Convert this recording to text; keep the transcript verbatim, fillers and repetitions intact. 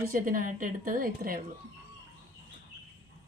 ആവശ്യത്തിനായിട്ട് എടുത്തത് ഇത്രയേ ഉള്ളൂ.